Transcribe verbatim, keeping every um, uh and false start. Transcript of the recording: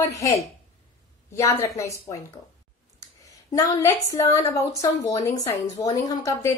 Help. याद रखना इस पॉइंट को। Now let's learn about some warning signs. Warning हम कब देते?